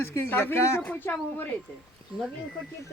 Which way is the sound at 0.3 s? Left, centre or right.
Left.